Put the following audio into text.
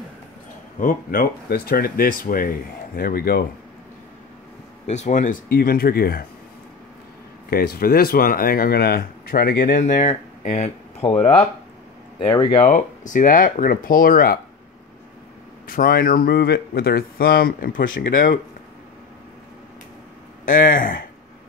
Oh, no, let's turn it this way. There we go. This one is even trickier. Okay, so for this one, I think I'm gonna try to get in there and pull it up. There we go. See that? We're gonna pull her up. Trying to remove it with our thumb and pushing it out. There.